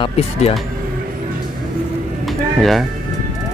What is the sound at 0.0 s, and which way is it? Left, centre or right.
Speech, left.